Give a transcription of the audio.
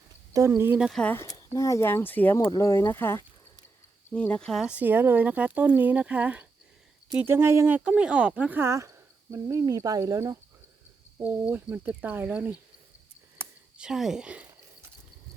ต้นนี้นะคะ หน้ายางเสียหมดเลยนะคะ นี่นะคะ เสียเลยนะคะ ต้นนี้นะคะ กรีดยังไงยังไงก็ไม่ออกนะคะ มันไม่มีใบแล้วเนาะ โอ้ยมันจะตายแล้วนี่ ใช่